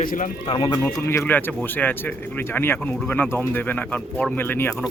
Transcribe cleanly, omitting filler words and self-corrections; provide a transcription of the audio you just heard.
ছিলাম, তার মধ্যে নতুন যেগুলি আছে বসে আছে, এগুলি জানি এখন উঠবে না, দম দেবে না, কারণ পর মেলেনি এখনও।